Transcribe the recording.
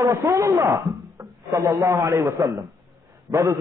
Rasulullah sallallahu alayhi wa sallam. Brothers